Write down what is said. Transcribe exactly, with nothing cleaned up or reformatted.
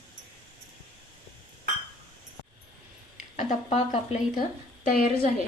आता पाक आपला इथं तयार झालेला.